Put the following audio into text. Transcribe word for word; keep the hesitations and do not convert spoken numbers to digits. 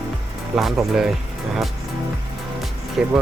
ร้านผมเลยนะครับ เคเบิล